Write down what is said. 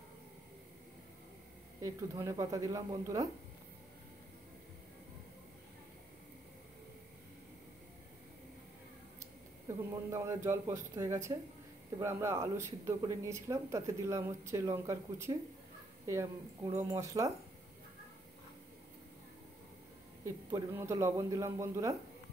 একটু ধনে পাতা দিলাম বন্ধুরা। দেখুন বন্ধুরা, আমাদের জল প্রস্তুত হয়ে গেছে। এবার আমরা আলু সিদ্ধ করে নিয়েছিলাম, তাতে দিলাম হচ্ছে লঙ্কার কুচি, এই গুঁড়ো মশলা, এই পরিমাণ মতো লবণ দিলাম বন্ধুরা।